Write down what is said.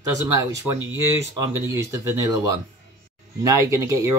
Doesn't matter which one you use, I'm going to use the vanilla one. Now you're going to get your